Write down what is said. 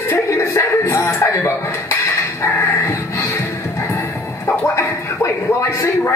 Taking the 7. I give up. What? Wait, well, I see right.